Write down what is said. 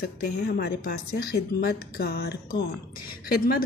सकते हैं हमारे पास है खिदमतगार कौम। खिदमत।